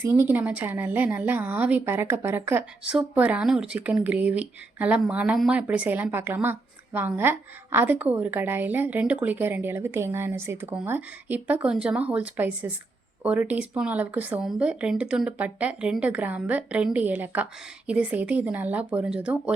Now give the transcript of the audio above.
இன்றைக்கி நம்ம சேனலில் நல்லா ஆவி பறக்க பறக்க சூப்பரான ஒரு சிக்கன் கிரேவி நல்லா மணமாக எப்படி செய்யலாம்னு பார்க்கலாமா? வாங்க. அதுக்கு ஒரு கடாயில் 2 குழிக்கரண்டி அளவு தேங்காய் எண்ணெய் சேர்த்துக்கோங்க. இப்போ கொஞ்சமாக ஹோல் ஸ்பைசஸ், 1 டீஸ்பூன் அளவுக்கு சோம்பு, 2 துண்டு பட்டை, 2 கிராம்பு, 2 ஏலக்காய் இது சேர்த்து இது நல்லா பொரிஞ்சதும்.